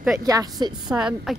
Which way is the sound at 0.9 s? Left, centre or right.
Centre.